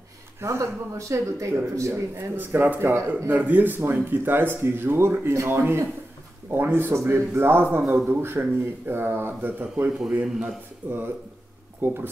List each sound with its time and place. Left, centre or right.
0.4 s speech: right
2.1 s speech: right
2.8 s speech: right
3.3 s speech: right
9.8 s a man's voice: centre
10.8 s speech: right